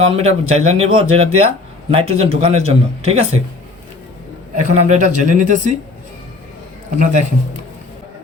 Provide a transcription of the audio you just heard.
1 metre জাইলা নিব, যেটা দিয়া নাইট্রোজেন ঢোকানোর জন্য, ঠিক আছে। এখন আমরা এটা জেলে নিতেছি, আপনারা দেখেন।